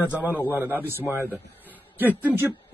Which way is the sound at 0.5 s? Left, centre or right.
Right.